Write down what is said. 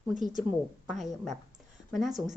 บางทีจมูกไปแบบมันน่าสงสาร